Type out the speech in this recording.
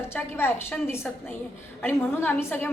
चर्चा किंवा ॲक्शन दिसत नाही आहे आणि म्हणून आम्ही सगळे.